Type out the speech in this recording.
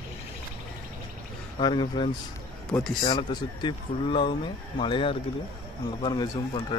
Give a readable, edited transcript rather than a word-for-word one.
பாருங்க ஃப்ரெண்ட்ஸ், போத்தீஸ். சேலத்தை சுற்றி ஃபுல்லாகவுமே மலையாக இருக்குது. அங்கே பாருங்கள், ஜூம் பண்ணுற.